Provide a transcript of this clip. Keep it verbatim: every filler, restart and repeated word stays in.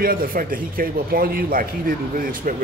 The fact that he came up on you, like he didn't really expect.